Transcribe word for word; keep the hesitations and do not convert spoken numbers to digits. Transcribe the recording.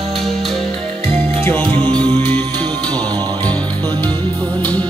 Cho người xưa khỏi phân vân.